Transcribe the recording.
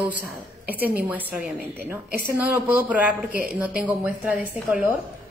Usado. Esta es mi muestra, obviamente, ¿no? Este no lo puedo probar porque no tengo muestra de este color.